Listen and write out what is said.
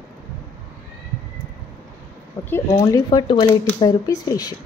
Okay, only for ₹1285, free ship.